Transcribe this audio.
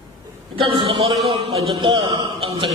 Hingke ang sakha, moreno naikha ta, ang.